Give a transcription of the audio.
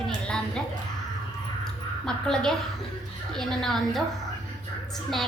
ಇಲ್ಲ ಅಂದರೆ ಮಕ್ಕಳಿಗೆ ಏನನ್ನ ಒಂದು ಸ್ನ್ಯಾಕ್ಸ್.